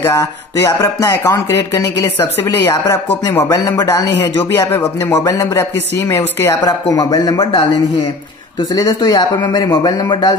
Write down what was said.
तो यहाँ पर अपना अकाउंट क्रिएट करने के लिए सबसे पहले यहाँ पर आपको अपने मोबाइल नंबर डालनी है। जो भी यहाँ पे अपने मोबाइल नंबर आपकी सिम है उसके यहाँ पर आपको मोबाइल नंबर डाल लेनी है। तो चलिए दोस्तों, यहाँ पर मैं मेरे मोबाइल नंबर डाल।